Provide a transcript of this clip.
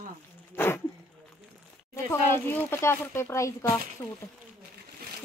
देखो guys, you 50 रुपए price का सूट।